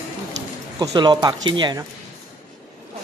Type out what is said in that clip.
โกสโลผักชิ้นใหญ่นะ